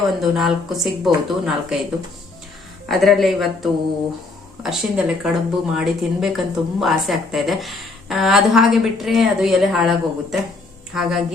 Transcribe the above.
ಒಂದು 4 ಸಿಗ್ಬೋದು, 4-5. ಅದರಲ್ಲೇ ಇವತ್ತು ಅರಿಶಿನದೆಲೆ ಕಡುಬು ಮಾಡಿ ತಿನ್ಬೇಕಂತ ತುಂಬ ಆಸೆ ಆಗ್ತಾ ಇದೆ. ಅದು ಹಾಗೆ ಬಿಟ್ಟರೆ ಅದು ಎಲೆ ಹಾಳಾಗೋಗುತ್ತೆ. ಹಾಗಾಗಿ.